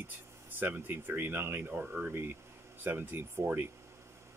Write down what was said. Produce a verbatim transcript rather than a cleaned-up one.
seventeen thirty-nine or early seventeen forty.